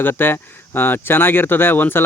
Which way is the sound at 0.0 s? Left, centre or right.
Left.